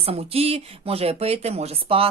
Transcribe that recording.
Самоті, може пити, може спати.